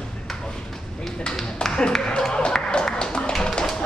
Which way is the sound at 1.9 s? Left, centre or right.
Centre.